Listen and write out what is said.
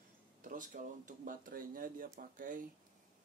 Terus kalau untuk baterainya dia pakai